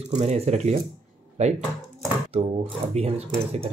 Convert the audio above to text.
इसको मैंने ऐसे रख लिया, राइट। तो अभी हम इसको ऐसे करें।